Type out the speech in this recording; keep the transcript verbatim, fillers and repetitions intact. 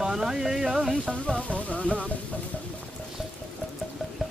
나의 양 살바보다 남보다.